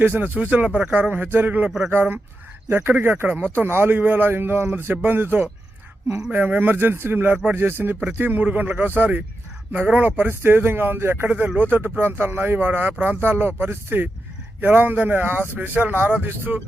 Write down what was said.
చేసిన సూచనల ప్రకారం, హెచ్చరికల ప్రకారం ఎక్కడికక్కడ మొత్తం 4800 మంది సిబ్బందితో ఎమర్జెన్సీ టీంలు ఏర్పాటు చేసింది. ప్రతి 3 గంటలకు ఒకసారి నగరంలో పరిస్థితి ఏ విధంగా ఉంది, ఎక్కడైతే లోతట్టు ప్రాంతాలు ఉన్నాయి, ఆ ప్రాంతాల్లో పరిస్థితి ఎలా ఉందని ఆ విషయాలను ఆరాధిస్తూ.